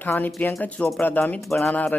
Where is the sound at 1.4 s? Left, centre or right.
Centre.